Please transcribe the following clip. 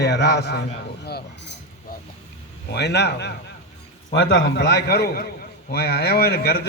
રાસ એમ કહું. હોય ના હોય તો સંભળાય ખરું. હોય આયા હોય ને ઘર.